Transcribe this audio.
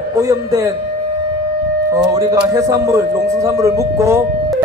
오염된 우리가 해산물, 농수산물을 묵고.